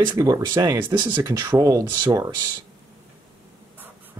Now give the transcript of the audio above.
Basically what we're saying is this is a controlled source. All